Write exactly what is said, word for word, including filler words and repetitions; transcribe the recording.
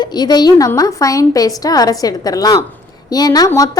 இதையும் நம்ம ஃபைன் பேஸ்ட்டாக அரைச்சி எடுத்துடலாம். ஏன்னா மொத்த.